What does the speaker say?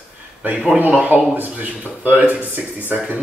Now you probably want to hold this position for 30 to 60 seconds.